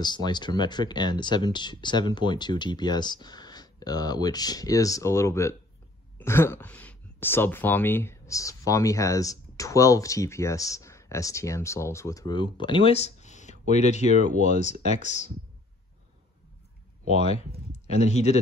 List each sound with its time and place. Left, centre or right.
0.0 s speech: centre
17.1 s speech: left